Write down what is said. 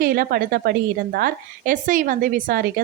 படுத்தபடி இருந்தார். எஸ்ஐ வந்து விசாரிக்க.